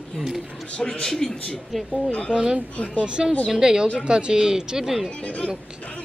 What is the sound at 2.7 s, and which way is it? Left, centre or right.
Speech, left.